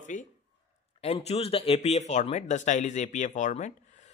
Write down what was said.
And choose the APA format. The style is APA format.